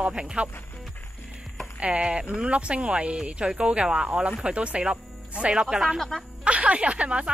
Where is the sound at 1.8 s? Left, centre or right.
Right.